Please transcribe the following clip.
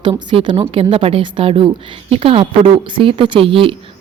సీతను కింద పడేస్తాడు. ఇక అప్పుడు సీత చెయ్యి.